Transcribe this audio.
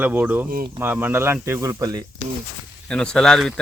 Board, మా మండలాన్ని టేకులపల్లి. నేను సలార్.